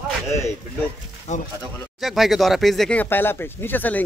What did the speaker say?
हाँ भाई। जग भाई के द्वारा पेज देखेंगे, पहला पेज नीचे से लेंगे।